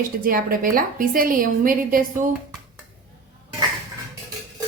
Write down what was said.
જે આપણે પહેલાં પીસેલી એ ઉમેરી દેશું.